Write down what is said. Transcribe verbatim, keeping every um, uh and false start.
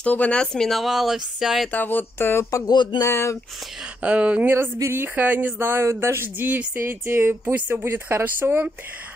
Чтобы нас миновала вся эта вот погодная э, неразбериха, не знаю, дожди все эти, пусть все будет хорошо.